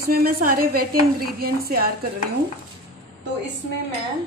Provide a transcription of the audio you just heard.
इसमें मैं सारे वेट इंग्रेडिएंट्स तैयार कर रही हूँ। तो इसमें मैं